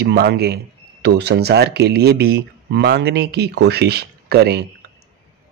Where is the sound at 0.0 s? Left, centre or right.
Right.